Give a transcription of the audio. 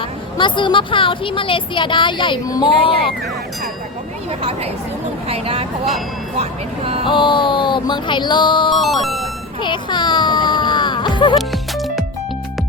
มาซื้อมะพร้าวที่มาเลเซียได้ใหญ่มาก ค่ะแต่ก็ไม่มีมะพร้าวไหนสู้เมืองไทยได้ เพราะว่าหวานไม่เท่า โอ้เมืองไทยเลิศโอเคค่ะ